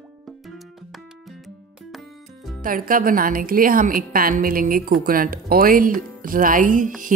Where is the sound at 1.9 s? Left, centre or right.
Centre.